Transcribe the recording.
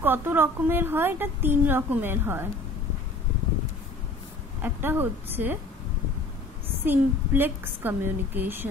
কত রকমের হয়? এটা তিন রকমের হয়। একটা হচ্ছে সিমপ্লেক্স কমিউনিকেশন।